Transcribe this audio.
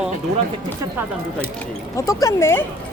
노란색 티켓 하던 그거 있지. 어, 똑같네.